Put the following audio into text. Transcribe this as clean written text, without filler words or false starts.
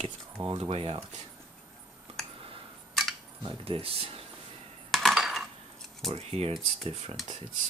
It all the way out like this. Or here it's different, it's